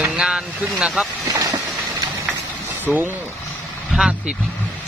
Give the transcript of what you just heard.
1 งานครึ่งนะครับ สูง 50